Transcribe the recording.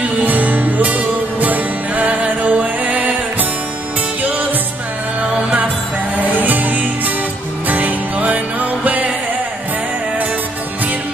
You were not aware. You're the smile on my face, and I ain't going nowhere.